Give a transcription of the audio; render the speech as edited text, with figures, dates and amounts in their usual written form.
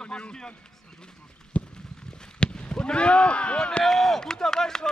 Gut, Leo! Guter Ball.